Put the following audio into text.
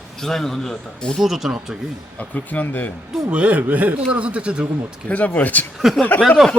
주사위는 던져졌다. 어두워졌잖아 갑자기. 아, 그렇긴 한데. 또 왜? 또 다른 선택지 들고 오면 어떡해? 패자부활전. 패자.